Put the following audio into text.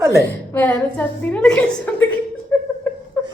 അല്ലേ? വേറെ ചന്തിനാണ്.